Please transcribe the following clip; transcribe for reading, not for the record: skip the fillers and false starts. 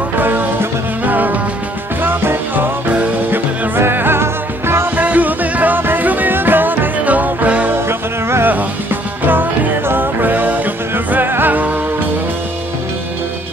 Coming around. Coming around. Coming around. Coming, coming, coming, coming around. Coming around. Coming around. Coming around.